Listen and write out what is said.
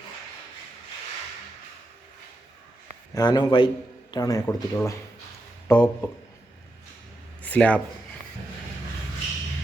Nano വൈറ്റാണ് ഞാൻ കൊടുത്തിട്ടുള്ളത്. Top slab.